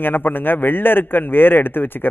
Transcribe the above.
என்ன பண்ணுங்கள், வெள்ளருக்கன் வேறு எடுத்து வச்சுக்க.